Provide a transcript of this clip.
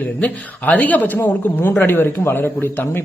இருந்து அதிகபட்சமா உங்களுக்கு 3 அடி வரைக்கும் வளரக்கூடிய தன்மை.